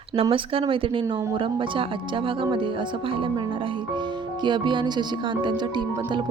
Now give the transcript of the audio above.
नमस्कार मैत्रिणींनो, मुरंबाच्या आजच्या भागामध्ये असं पाहायला मिळणार आहे की अभि आणि शशिकांत त्यांच्या टीमबद्दल.